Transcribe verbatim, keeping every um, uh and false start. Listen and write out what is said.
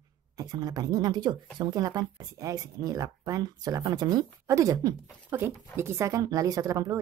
X sama dengan lapan. Ini enam, tujuh. So mungkin lapan. X, ini lapan. So lapan macam ni. Oh, tu je. Hmm. Okey. Dikisarkan melalui seratus lapan puluh.